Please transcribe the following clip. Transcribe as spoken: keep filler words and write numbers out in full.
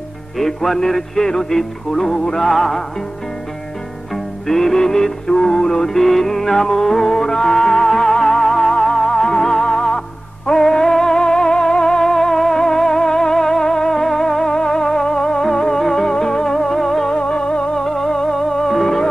E quando il cielo si scolora, di me nessuno si innamora. Oh!